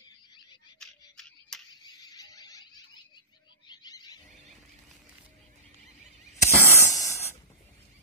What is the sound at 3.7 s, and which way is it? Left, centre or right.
Wild animals, centre.